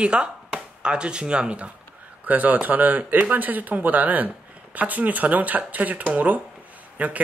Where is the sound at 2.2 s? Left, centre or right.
Right.